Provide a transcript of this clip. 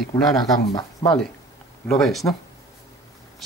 A gamma, ¿vale? Lo ves, ¿no?